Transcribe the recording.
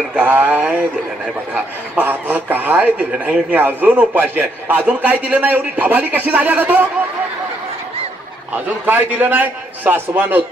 काय दिलं नाही बघा, आता काय दिलं नाही, मी अजून उपाशी आहे. अजून काय दिलं नाही, एवढी ढबाली कशी झाली का तो? अजून काय दिलं नाही? सासवानं.